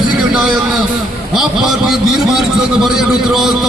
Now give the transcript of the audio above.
എന്ന് ആ പാർട്ടി തീരുമാനിച്ചതെന്ന് പറയേണ്ട ഉത്തരവാദിത്വം.